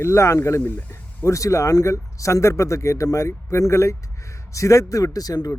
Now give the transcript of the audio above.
எல்லா ஆண்களும் இல்லை, ஒரு சில ஆண்கள் சந்தர்ப்பத்துக்கு ஏற்ற மாதிரி பெண்களை சிதைத்து விட்டு சென்று.